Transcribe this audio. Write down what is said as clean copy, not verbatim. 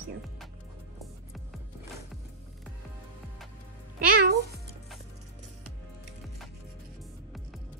Here. Now.